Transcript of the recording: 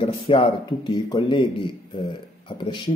Ringraziare tutti i colleghi a prescindere.